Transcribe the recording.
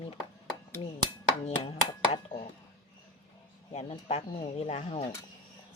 มีเงียง เฮาก็ตัดออก ย้านมันปักมือเวลาเฮา